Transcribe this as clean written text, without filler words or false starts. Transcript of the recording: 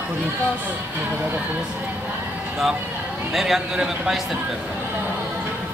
Kiitos. Da Meri-Ann Türemäe paisteni perra.